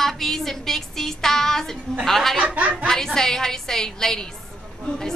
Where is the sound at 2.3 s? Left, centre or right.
Right.